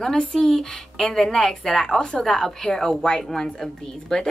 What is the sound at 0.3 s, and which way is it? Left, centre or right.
A woman's voice, centre.